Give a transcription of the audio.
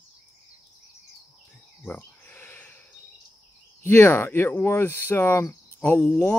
Well, yeah, it was a long